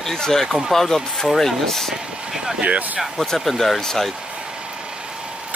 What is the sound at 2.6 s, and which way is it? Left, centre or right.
Speech, right.